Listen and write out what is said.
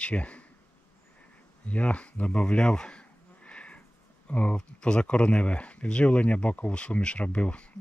Ще я додавав позакореневе підживлення, бакову суміш робив.